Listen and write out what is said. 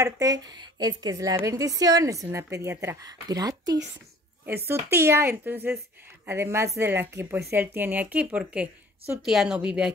Es que es la bendición, es una pediatra gratis. Es su tía, entonces, además de la que pues él tiene aquí, porque su tía no vive aquí.